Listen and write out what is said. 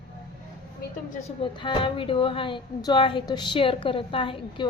मी तुमच्यासोबत हा व्हिडिओ जो आहे तो शेअर करत आहे किंवा.